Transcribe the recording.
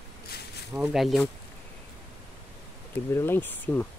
Olha o galhão. Quebrou lá em cima.